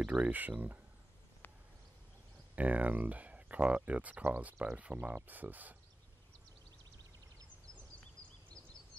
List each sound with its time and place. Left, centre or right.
0.0 s speech: centre
2.5 s speech: centre